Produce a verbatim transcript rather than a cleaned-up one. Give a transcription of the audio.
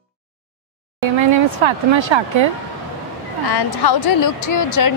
My name is Fatima Shakir. And how do you look to your journey?